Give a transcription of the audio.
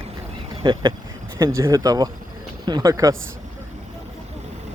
Tencere, tava, makas.